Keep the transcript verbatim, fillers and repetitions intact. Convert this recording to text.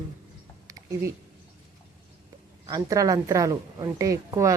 ఇవి అంతరాలు అంతరాలు అంటే ఎక్కువ.